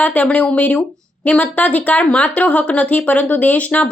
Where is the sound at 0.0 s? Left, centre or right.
Left.